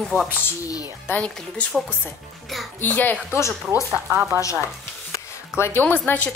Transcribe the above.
Вообще. Даник, ты любишь фокусы? Да. И я их тоже просто обожаю. Кладем мы, значит,